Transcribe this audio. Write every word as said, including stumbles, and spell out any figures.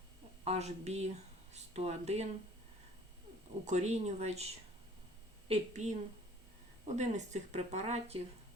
H B сто один, укорінювач, епін. Один із цих препаратів.